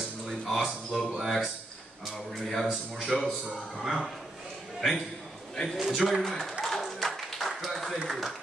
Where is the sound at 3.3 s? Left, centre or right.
Centre.